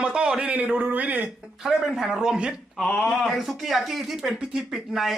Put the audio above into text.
โมโต้นี่นี่ดูดูดูนี่เขาเรียกเป็นแผ่นรวมฮิต อ๋อ เพลงซุกี้ยากี้ที่เป็นพิธีปิดใน